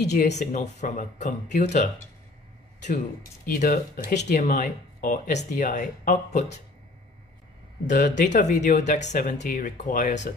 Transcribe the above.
VGA signal from a computer to either a HDMI or SDI output. The Datavideo DAC70 requires a